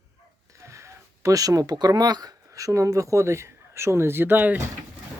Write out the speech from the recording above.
Пишемо по кормах, що нам виходить, що вони з'їдають.